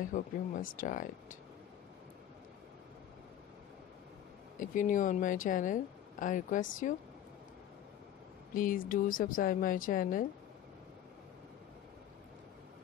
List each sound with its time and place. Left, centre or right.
0.1 s speech: left
4.6 s speech: left
8.5 s speech: left